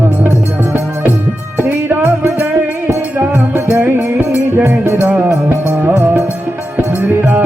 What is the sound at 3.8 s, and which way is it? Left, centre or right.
Music, right.